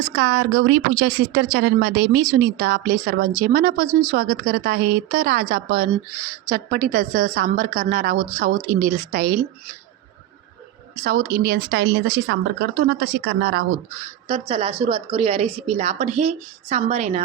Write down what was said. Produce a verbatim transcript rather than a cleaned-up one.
नमस्कार, गौरी पूजा सिस्टर चॅनलमध्ये मी सुनीता आपले सर्वांचे मनापासून स्वागत करत आहे. तर आज आपण चटपटीत असं सांबार करणार आहोत, South Indian style. South Indian स्टाईलने जशी सांबार करतो ना, तशी करणार आहोत. तर चला सुरुवात करूया रेसिपीला. आपण हे सांबार आहे ना.